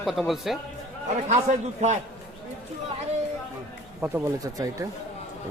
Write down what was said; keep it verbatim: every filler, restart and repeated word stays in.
কত বলছে? আরে খাসে দুধ খায়। কত বলে চাচা এটা?